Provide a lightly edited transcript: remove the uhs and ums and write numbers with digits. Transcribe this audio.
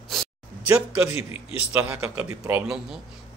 जब कभी भी इस तरह का कभी प्रॉब्लम हो।